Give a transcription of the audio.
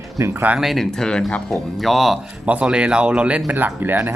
1 ครั้งใน 1 turn ครับผมก็บอสโซเลเราเล่นเป็นหลักอยู่แล้วนะ